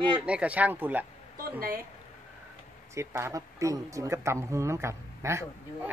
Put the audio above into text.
อยู่ในกระชังพุ่นละ ต้นไหน สิปลามาปิ้งกินกับตำบักหุ่งนำกันนะ